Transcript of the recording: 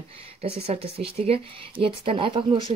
Das ist halt das Wichtige. Jetzt dann einfach nur schön.